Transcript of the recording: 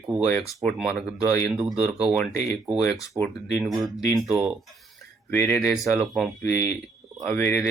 ఎక్కువగా ఎక్స్పోర్ట్ మనకు ఎందుకు దొరకవు అంటే ఎక్కువగా ఎక్స్పోర్ట్ దీంతో వేరే దేశాలకు పంపి వేరే.